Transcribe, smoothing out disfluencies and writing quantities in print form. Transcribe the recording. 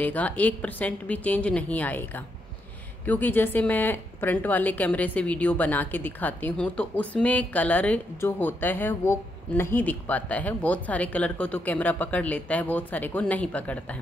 1% भी चेंज नहीं आएगा, क्योंकि जैसे मैं फ्रंट वाले कैमरे से वीडियो बना के दिखाती हूँ तो उसमें कलर जो होता है वो नहीं दिख पाता है। बहुत सारे कलर को तो कैमरा पकड़ लेता है, बहुत सारे को नहीं पकड़ता है।